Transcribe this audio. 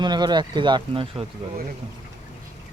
মনে করো 1 কেজি 800-900 হতে পারে, বুঝেছো?